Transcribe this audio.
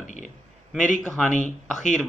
اے۔ میری کہانی اخیر۔